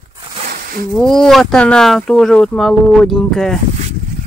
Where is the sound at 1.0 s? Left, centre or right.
Centre.